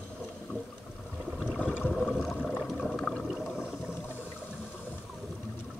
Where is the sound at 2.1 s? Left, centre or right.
Centre.